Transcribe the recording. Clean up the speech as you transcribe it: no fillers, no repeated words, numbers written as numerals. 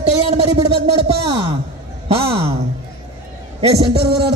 ಕೈಯಾನ್ ಮರಿ ಬಿಡ್ಬೇಕು ನೋಡಪ್ಪ. ಹಾ, ಏ ಸೆಂಟರ್.